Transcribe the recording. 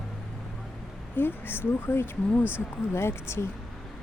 І слухають музику, лекції.